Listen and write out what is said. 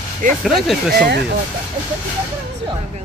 Esse grande a impressão minha. Ó, esse aqui tá grande, ó.